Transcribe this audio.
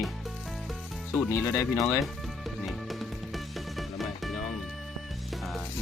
สูตรนี้เลยได้พี่น้องเอ้ย นี่ แล้วมาพี่น้อง